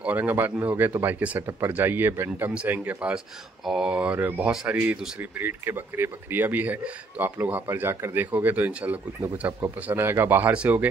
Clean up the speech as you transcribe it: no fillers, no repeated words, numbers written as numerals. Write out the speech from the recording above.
औरंगाबाद में हो गए तो भाई के सेटअप पर जाइए, बेंटम्स है इनके पास और बहुत सारी दूसरी ब्रीड के बकरे बकरियां भी है, तो आप लोग वहाँ पर जाकर देखोगे तो इंशाल्लाह कुछ ना कुछ आपको पसंद आएगा। बाहर से हो गए।